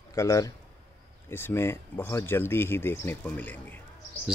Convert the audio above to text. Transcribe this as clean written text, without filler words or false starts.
Colour इसमें बहुत जल्दी ही देखने को मिलेंगे।